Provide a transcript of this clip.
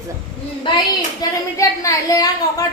बाई, तरी मी देत नाही, लय अंगावर.